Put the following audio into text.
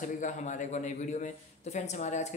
सभी का हमारे एक और नई वीडियो में। तो फ्रेंड्स हमारे आज के